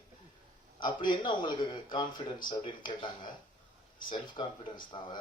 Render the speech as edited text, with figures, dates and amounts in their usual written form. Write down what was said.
அப்படி என்ன உங்களுக்கு கான்ஃபிடென்ஸ் அப்படின்னு கேட்டாங்க. செல்ஃப் கான்ஃபிடென்ஸ் தான்.